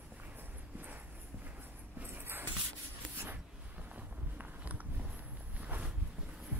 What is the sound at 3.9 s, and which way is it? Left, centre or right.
Walk, right.